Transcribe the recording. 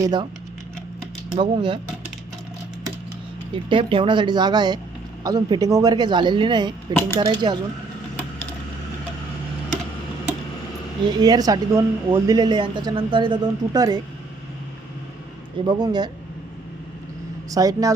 इथं बघून घ्या, ही टेप ठेवण्यासाठी जागा आहे. अजून फिटिंग वगैरे काही झालेली नाही, फिटिंग करायची अजून. हे एअरसाठी दोन होल दिलेले आहे आणि त्याच्यानंतर इथं दोन टुटर आहे, हे बघून घ्या. साईडने.